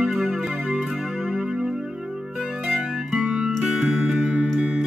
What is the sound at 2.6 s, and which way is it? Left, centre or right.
Music, centre.